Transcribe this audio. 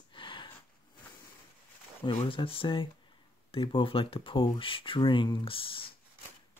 Wait, what does that say? They both like to pull strings.